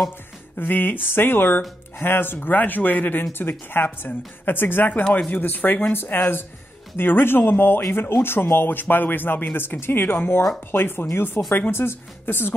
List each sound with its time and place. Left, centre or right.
0.6 s speech: left